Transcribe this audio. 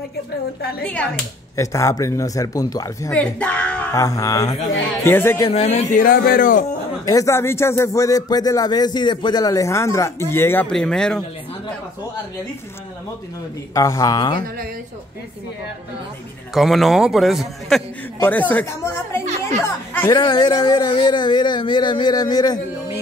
Hay que preguntarle. Dígame. Estás aprendiendo a ser puntual, fíjate. ¿Verdad? Ajá. Fíjese que no es mentira, pero esta bicha se fue después de la Bessie y después de la Alejandra. Y llega primero. La Alejandra pasó arriadísima en la moto y no me dijo. Ajá. Que no le había dicho último oportunidad. ¿Cómo no? Por eso. Por eso. Estamos aprendiendo. Mira, mira, mira, mira, mira, mira, mira, mira.